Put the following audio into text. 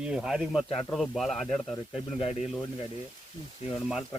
ಈ ಹಾದಿಗೆ ಮತ್ತು ಟ್ರ್ಯಾಕ್ಟರ್ದು ಭಾಳ ಅಡ್ಡಾಡ್ತಾವೆ ರೀ, ಕಬ್ಬಿನ ಗಾಡಿ, ಲೋಡಿನ ಗಾಡಿ, ಈ ಮಾಲ್.